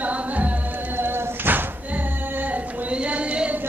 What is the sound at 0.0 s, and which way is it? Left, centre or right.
Music, right.